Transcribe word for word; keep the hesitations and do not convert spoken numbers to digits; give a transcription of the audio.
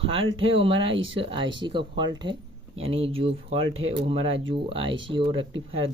Fault है वो हमारा इस आईसी का फॉल्ट है, यानी जो फॉल्ट है वो हमारा जो आईसी और रेक्टिफायर।